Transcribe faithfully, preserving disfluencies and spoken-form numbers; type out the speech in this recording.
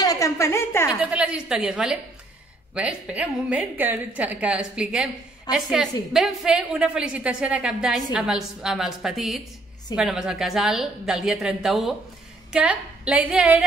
La campaneta! I totes les històries, vale? Bé, espera un moment, que, que expliquem. És Ah, sí, sí. que vam fer una felicitació de cap d'any Sí. amb, els, amb els petits, Sí. bueno, amb els del casal, del dia trenta-u, que la idea era